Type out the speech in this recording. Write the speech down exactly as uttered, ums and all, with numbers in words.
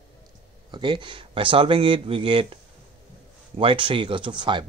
Okay, by solving it we get y three equals to five.